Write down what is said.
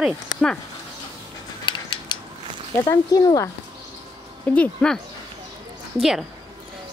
На. Я там кинула. Иди, на. Гера.